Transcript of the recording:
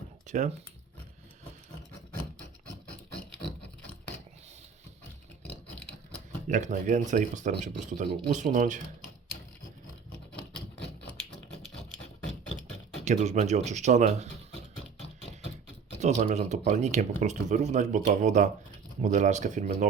Gdzie? Jak najwięcej. Postaram się po prostu tego usunąć. Kiedy już będzie oczyszczone, to zamierzam to palnikiem po prostu wyrównać, bo ta woda modelarska firmy